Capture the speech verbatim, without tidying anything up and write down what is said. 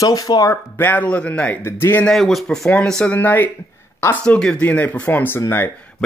So far, battle of the night. The D N A was performance of the night. I still give D N A performance of the night. But